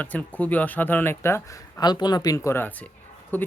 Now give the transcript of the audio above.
পাচ্ছেন খুবই অসাধারণ একটা আলপনা প্রিন্ট করা আছে, খুবই।